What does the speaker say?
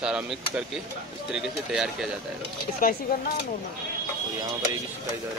सारा मिक्स करके इस तरीके से तैयार किया जाता है। स्पाइसी करना नॉर्मल। और यहाँ पर ये भी सिखाई जा रहा है।